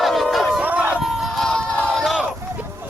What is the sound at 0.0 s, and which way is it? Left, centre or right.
Crowd, centre.